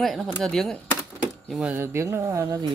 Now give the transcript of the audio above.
Đấy, nó vẫn ra tiếng ấy. Nhưng mà tiếng nó gì.